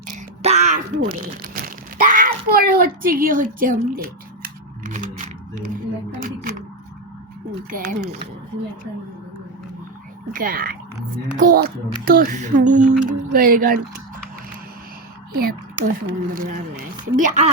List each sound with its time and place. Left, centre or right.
0.4 s speech: centre
1.6 s a sound: right
7.7 s speech: right
10.3 s speech: right
15.4 s speech: right